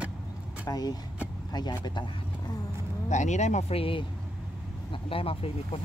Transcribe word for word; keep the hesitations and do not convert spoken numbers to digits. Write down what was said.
ไปพายายไปตลาด แต่อันนี้ได้มาฟรี ได้มาฟรีมีคน